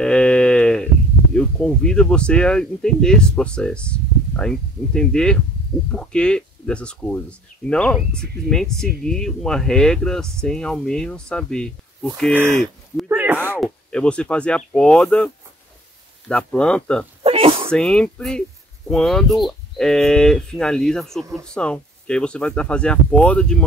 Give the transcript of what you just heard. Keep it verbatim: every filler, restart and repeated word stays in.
É, eu convido você a entender esse processo, a entender o porquê dessas coisas. E não simplesmente seguir uma regra sem ao menos saber. Porque o ideal é você fazer a poda da planta sempre quando é, finaliza a sua produção. Que aí você vai fazer a poda de